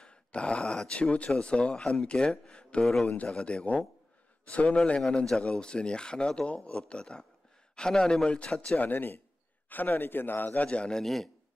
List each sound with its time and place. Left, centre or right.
0.0 s speech: left
2.9 s speech: centre
8.7 s a man's voice: left
10.7 s speech: left
11.0 s a man's voice: centre